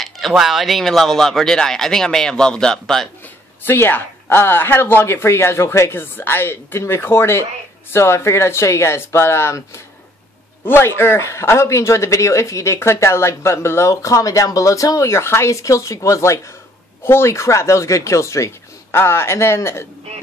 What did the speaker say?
Wow, I didn't even level up, or did I? I think I may have leveled up, but... So yeah, I had to vlog it for you guys real quick, because I didn't record it, so I figured I'd show you guys, but, I hope you enjoyed the video. If you did, click that like button below, comment down below, tell me what your highest kill streak was, like, holy crap, that was a good kill streak. And then...